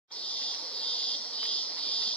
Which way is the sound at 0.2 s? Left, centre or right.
Left.